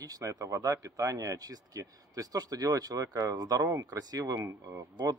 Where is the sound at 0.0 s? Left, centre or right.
Right.